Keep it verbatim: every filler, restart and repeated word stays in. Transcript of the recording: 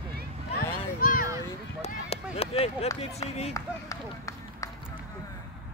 Lepiej, lepiej przyjmij.